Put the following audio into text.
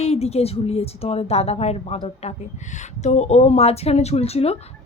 দিকে ঝুলিয়েছি তোমাদের দাদা ভাইয়ের বাঁদরটাকে। তো ও মাঝখানে ঝুলছিল।